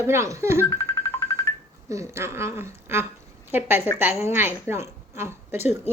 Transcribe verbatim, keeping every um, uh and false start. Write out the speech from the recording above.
พี่น้อง อืมเอาเอาเอาเอาเฮ็ดไปสไตล์ง่ายๆพี่น้องเอาไปถึก